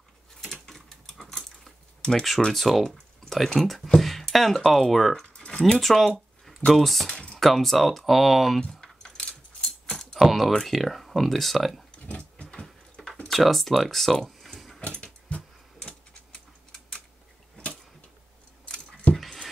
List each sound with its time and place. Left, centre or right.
0.4 s typewriter: centre
2.5 s speech: centre
5.4 s speech: centre
7.1 s typing: centre
7.3 s speech: centre
8.5 s keys jangling: centre
9.9 s typing: centre
10.5 s speech: centre
12.1 s a sound: left
13.3 s speech: centre
14.8 s mechanisms: left
15.2 s a sound: left
18.7 s keys jangling: left
19.1 s dog: centre